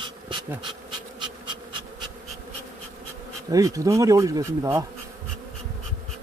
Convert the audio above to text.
자, 여기 두 덩어리 올려주겠습니다.